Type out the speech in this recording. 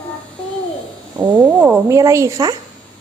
โอ้ มีอะไรอีกคะ?